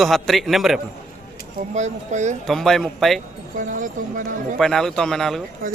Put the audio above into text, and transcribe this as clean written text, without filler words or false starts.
హత్రి number చెప్పండి. 90 30. 90 30. 34 94. 34 94.